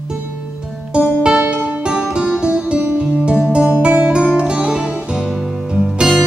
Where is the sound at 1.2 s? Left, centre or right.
Centre.